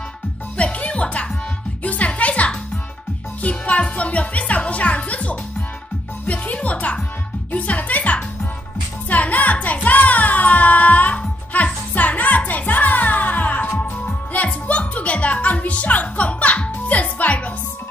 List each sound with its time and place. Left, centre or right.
0.6 s music: left